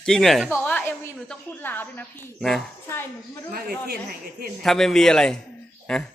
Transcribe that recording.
จริงเลย จะบอกว่า MV หนูต้องพูดลาวด้วยนะพี่ นะ ใช่หนูไม่รู้ มาเอเทนให้เอเทนให้ ทำ MV อะไรฮะ